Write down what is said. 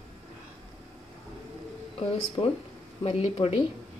1 spoon മല്ലിപ്പൊടി.